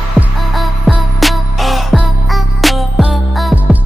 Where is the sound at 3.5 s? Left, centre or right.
Right.